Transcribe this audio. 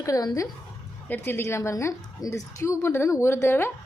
இருக்கிறத வந்து எடுத்து எழுதிக்கலாம் பாருங்கள். இந்த க்யூப்ன்றது வந்து ஒரு தடவை.